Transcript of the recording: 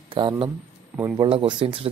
കാരണം മുൻപുള്ള ക്വസ്റ്റ്യൻസ്.